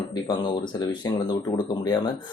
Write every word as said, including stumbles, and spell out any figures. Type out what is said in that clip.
பிடிப்பாங்க. ஒரு சில விஷயங்கள் வந்து விட்டு கொடுக்க முடியாமல்.